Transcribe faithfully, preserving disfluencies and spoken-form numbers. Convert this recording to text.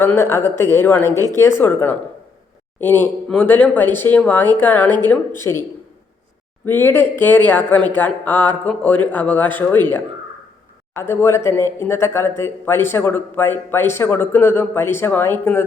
തുറന്ന് അകത്ത് കയറുവാണെങ്കിൽ കേസ് കൊടുക്കണം. ഇനി മുതലും പലിശയും വാങ്ങിക്കാനാണെങ്കിലും ശരി, വീട് കയറി ആക്രമിക്കാൻ ആർക്കും ഒരു അവകാശവും ഇല്ല. അതുപോലെ തന്നെ ഇന്നത്തെ കാലത്ത് പലിശ കൊടു പൈസ കൊടുക്കുന്നതും പലിശ വാങ്ങിക്കുന്നതും.